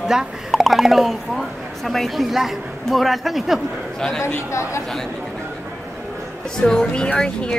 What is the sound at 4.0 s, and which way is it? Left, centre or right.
Speech, centre.